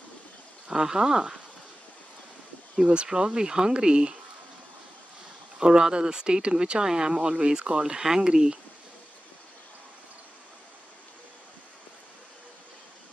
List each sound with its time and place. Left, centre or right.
0.7 s speech: centre
2.7 s speech: right
5.6 s speech: right